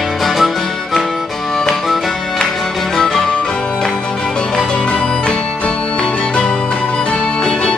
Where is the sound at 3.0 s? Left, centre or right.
Centre.